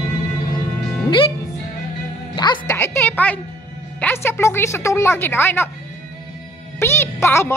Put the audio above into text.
Nyt tästä eteenpäin tässä blogissa tullaankin aina piippaamaan.